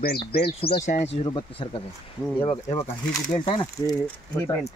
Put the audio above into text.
Belt सुद्धा 86 032 सारखाच आहे. हे बघा, हे बघा, हे जे बेल्ट आहे ना, हे बेल्ट.